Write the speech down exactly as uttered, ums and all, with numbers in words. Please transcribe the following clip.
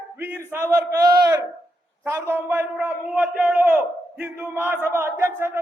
ವೀರ್ ಸಾವರ್ಕರ್. ಸಾವಿರದ ಒಂಬೈನೂರ ಮೂವತ್ತೇಳು ಹಿಂದೂ ಮಹಾಸಭಾ ಅಧ್ಯಕ್ಷ.